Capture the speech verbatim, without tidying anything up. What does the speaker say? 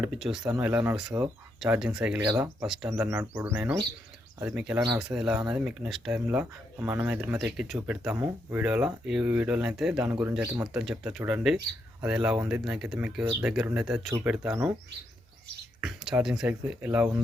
నడిపి చూస్తాను ఎలా నడుస్తుందో. ఛార్జింగ్ సైకిల్ కదా, ఫస్ట్ టైం దాన్ని నడుపుడు నేను. అది మీకు ఎలా నడుస్తుంది ఎలా అనేది మీకు నెక్స్ట్ టైంలో మనం ఎదురు మీద ఎక్కి చూపెడతాము వీడియోలో. ఈ వీడియోలో అయితే దాని గురించి అయితే మొత్తం చెప్తా చూడండి, అది ఎలా ఉంది. నాకైతే మీకు దగ్గరుండి అయితే చూపెడతాను ఛార్జింగ్ సైకిల్ ఎలా ఉందో.